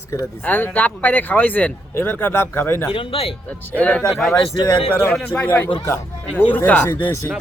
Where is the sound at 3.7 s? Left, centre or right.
Centre.